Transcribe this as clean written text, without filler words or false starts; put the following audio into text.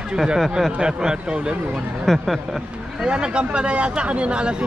That's what I told everyone. Kaya nagampalaya siya kanina alas.